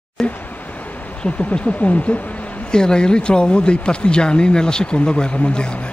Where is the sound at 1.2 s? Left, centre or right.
Left.